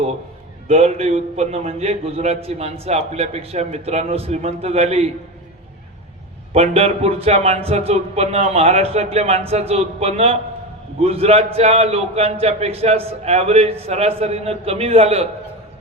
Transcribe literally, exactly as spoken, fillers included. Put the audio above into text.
दरडोई उत्पन्न म्हणजे गुजरातची माणसं आपल्यापेक्षा मित्रांनो श्रीमंत झाली. पंढरपूरच्या माणसाचं उत्पन्न, महाराष्ट्रातल्या माणसाचं उत्पन्न गुजरातच्या लोकांच्या पेक्षा ॲव्हरेज सरासरीनं कमी झालं.